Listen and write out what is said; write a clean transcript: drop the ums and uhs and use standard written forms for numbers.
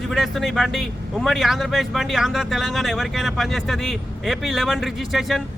విడేస్తున్న ఈ బండి ఉమ్మడి ఆంధ్రప్రదేశ్ బండి, ఆంధ్ర తెలంగాణ ఎవరికైనా పనిచేస్తుంది. AP 11 registration.